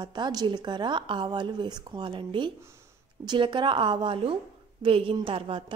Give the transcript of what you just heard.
జీలకర్ర ఆవాలు వేసుకోవాలండి. జీలకర్ర ఆవాలు వేగిన తర్వాత.